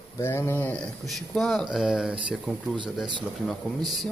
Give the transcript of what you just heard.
Bene, eccoci qua, si è conclusa adesso la prima commissione.